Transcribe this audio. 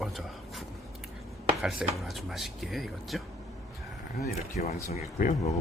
갈색으로 아주 맛있게 익었죠? 자, 이렇게 완성했고요.